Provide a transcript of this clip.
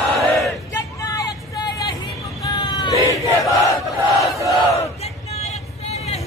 जननायक से यही पुकार।